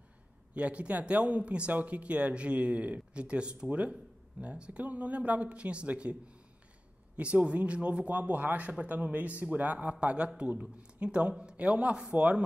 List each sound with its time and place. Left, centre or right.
0.6 s a man's voice: right
7.2 s a man's voice: right